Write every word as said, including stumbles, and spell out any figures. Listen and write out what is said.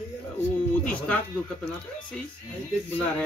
O destaque do campeonato é Assis. O Naré.